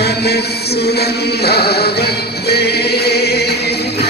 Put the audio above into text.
മനസ്സു നന്നാവട്ടെ.